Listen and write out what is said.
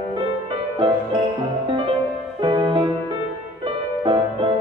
(no speech)